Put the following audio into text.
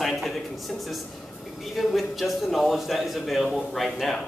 Scientific consensus, even with just the knowledge that is available right now.